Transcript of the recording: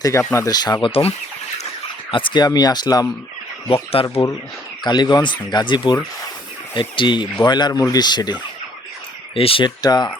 থেকে আপনাদের স্বাগতম। আজকে আমি আসলাম বক্তারপুর, কালীগঞ্জ, গাজীপুর একটি ব্রয়লার মুরগির শেডে। এই শেডটা